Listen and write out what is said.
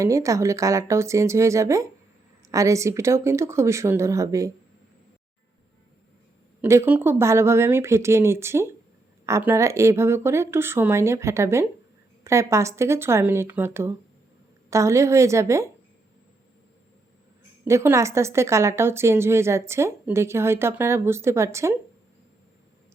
নিয়ে, তাহলে কালারটাও চেঞ্জ হয়ে যাবে আর রেসিপিটাও কিন্তু খুবই সুন্দর হবে। দেখুন, খুব ভালোভাবে আমি ফেটিয়ে নিচ্ছি। আপনারা এইভাবে করে একটু সময় নিয়ে ফেটাবেন, প্রায় 5 থেকে 6 মিনিট মতো, তাহলে হয়ে যাবে। দেখুন, আস্তে আস্তে কালারটাও চেঞ্জ হয়ে যাচ্ছে, দেখে হয়তো আপনারা বুঝতে পারছেন।